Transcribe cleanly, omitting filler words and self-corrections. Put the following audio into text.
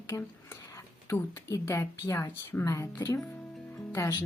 Тут іде 5 метрів, теж.